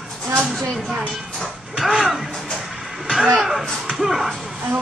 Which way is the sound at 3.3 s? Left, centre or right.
Centre.